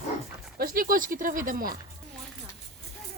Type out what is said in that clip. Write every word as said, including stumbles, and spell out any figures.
Пошли, кочки трави дамо.